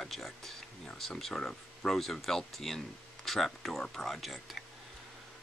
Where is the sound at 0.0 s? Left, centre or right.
Centre.